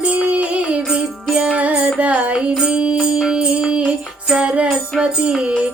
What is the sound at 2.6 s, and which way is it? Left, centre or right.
Music, right.